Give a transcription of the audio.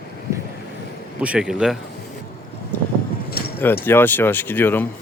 Bu şekilde. Evet, yavaş yavaş gidiyorum.